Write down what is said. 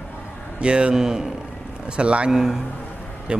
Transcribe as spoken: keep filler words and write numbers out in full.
យើងស្រឡាញ់។